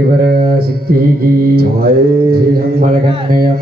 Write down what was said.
Parasakthi Ki Jai. அம்மலகன்னையம்.